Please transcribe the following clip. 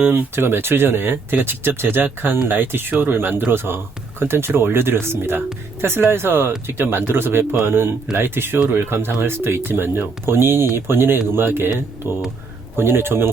제가 며칠 전에 제가 직접 제작한 라이트 쇼를 만들어서 컨텐츠로 올려드렸습니다. 테슬라에서 직접 만들어서 배포하는 라이트 쇼를 감상할 수도 있지만요. 본인이 본인의 음악에 또 본인의 조명